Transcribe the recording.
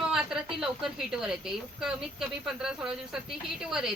मात्र ती लवकर हीटवर येते, कमीत कमी 15-16 दिवसात ती हीटवर येते.